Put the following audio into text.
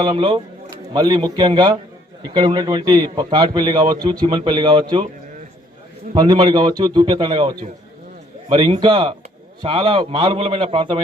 కాలంలో మళ్ళీ ముఖ్యంగా ఇక్కడ ఉన్నటువంటి తాటిపల్లి కావచ్చు, చిమ్మన్పల్లి కావచ్చు, పందిమడి కావచ్చు, దూపేతండ కావచ్చు, మరి ఇంకా చాలా మారుమూలమైన ప్రాంతమైన.